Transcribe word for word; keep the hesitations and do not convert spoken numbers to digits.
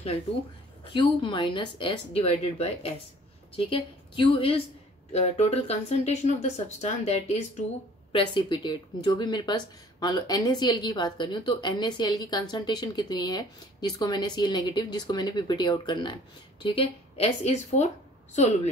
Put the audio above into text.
To Q minus S divided by S, ठीक है। Q is total concentration of the substance that is to precipitate. जो भी मेरे पास मान लो N A C L की बात कर रही हूँ तो N A C L की कंसंट्रेशन कितनी है जिसको मैंने C L negative जिसको मैंने P P T out करना है, ठीक है। S is for solubility.